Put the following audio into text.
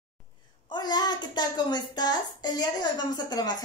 Hola, ¿qué tal? ¿Cómo estás? El día de hoy vamos a trabajar.